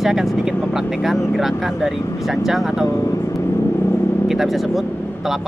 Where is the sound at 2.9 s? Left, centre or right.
Left.